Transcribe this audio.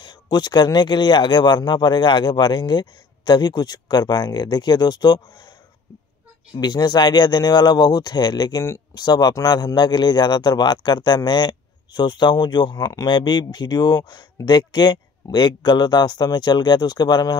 कुछ करने के लिए आगे बढ़ना पड़ेगा, आगे बढ़ेंगे तभी कुछ कर पाएंगे। देखिए दोस्तों, बिजनेस आइडिया देने वाला बहुत है, लेकिन सब अपना धंधा के लिए ज़्यादातर बात करता है। मैं सोचता हूँ जो मैं भी वीडियो देख के एक गलत रास्ता में चल गया तो उसके बारे में।